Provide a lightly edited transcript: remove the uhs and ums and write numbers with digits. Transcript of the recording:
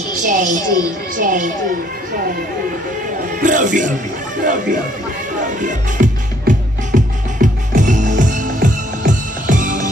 J D J D J D. Praveen, Praveen, Praveen.